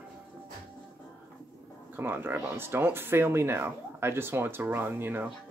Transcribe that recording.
Come on, Drybones. Don't fail me now. I just want it to run, you know.